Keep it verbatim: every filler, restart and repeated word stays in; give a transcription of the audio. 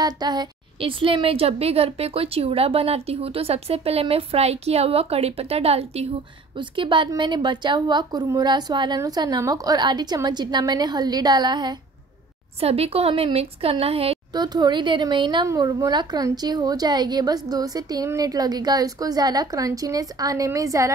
आता है। इसलिए मैं जब भी घर पे कोई चिवड़ा बनाती हूँ तो सबसे पहले मैं फ्राई किया हुआ कड़ी पत्ता डालती हूँ। उसके बाद मैंने बचा हुआ कुरमुरा, स्वाद अनुसार नमक और आधी चम्मच जितना मैंने हल्दी डाला है। सभी को हमें मिक्स करना है। तो थोड़ी देर में ही ना मुरमुरा क्रंची हो जाएगी, बस दो से तीन मिनट लगेगा इसको ज़्यादा क्रंचीनेस आने में, ज़्यादा।